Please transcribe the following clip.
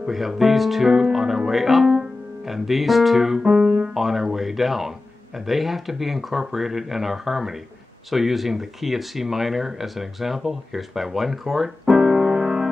We have these two on our way up and these two on our way down, and they have to be incorporated in our harmony. So using the key of C minor as an example, here's my one chord.